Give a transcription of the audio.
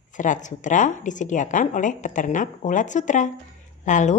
Serat sutra disediakan oleh peternak ulat sutra. Lalu